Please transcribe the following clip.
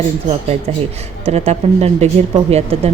Inch वापरायचा आहे. तर आता आपण दंडघेर पाहूया. तर